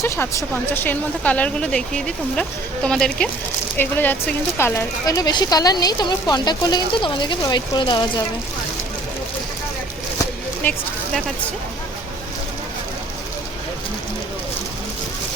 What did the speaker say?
750। এর মধ্যে কালারগুলো দেখিয়ে দিই তোমাদেরকে। এগুলো যাচ্ছে কিন্তু কালার, এগুলো বেশি কালার নেই, তোমরা কন্ট্যাক্ট করলে কিন্তু তোমাদেরকে প্রোভাইড করে দেওয়া যাবে। নেক্সট দেখাচ্ছি।